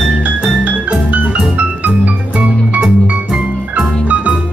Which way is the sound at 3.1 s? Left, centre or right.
Right.